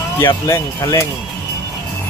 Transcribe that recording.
เหยียบเร่งคันเร่ง